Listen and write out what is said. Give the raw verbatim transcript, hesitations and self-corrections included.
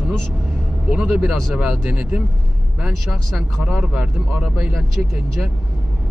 Onu da biraz evvel denedim. Ben şahsen karar verdim. Arabayla çekince.